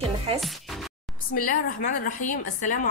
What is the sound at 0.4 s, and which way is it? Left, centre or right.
Music, centre.